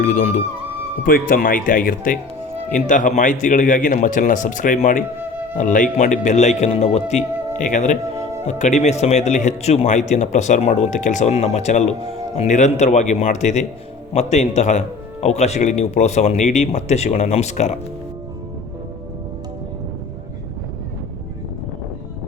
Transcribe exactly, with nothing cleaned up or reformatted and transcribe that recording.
ಇದೊಂದು ಉಪಯುಕ್ತ ಮಾಹಿತಿ ಆಗಿರುತ್ತೆ. ಇಂತಹ ಮಾಹಿತಿಗಳಿಗಾಗಿ ನಮ್ಮ ಚಾನಲ್ನ ಸಬ್ಸ್ಕ್ರೈಬ್ ಮಾಡಿ, ಲೈಕ್ ಮಾಡಿ, ಬೆಲ್ ಐಕನನ್ನು ಒತ್ತಿ. ಏಕೆಂದರೆ ಕಡಿಮೆ ಸಮಯದಲ್ಲಿ ಹೆಚ್ಚು ಮಾಹಿತಿಯನ್ನು ಪ್ರಸಾರ ಮಾಡುವಂಥ ಕೆಲಸವನ್ನು ನಮ್ಮ ಚಾನಲ್ಲು ನಿರಂತರವಾಗಿ ಮಾಡ್ತಾಯಿದೆ. ಮತ್ತು ಇಂತಹ ಅವಕಾಶಗಳಿಗೆ ನೀವು ಪ್ರೋತ್ಸಾಹವನ್ನು ನೀಡಿ. ಮತ್ತೆ ಸಿಗೋಣ. ನಮಸ್ಕಾರ.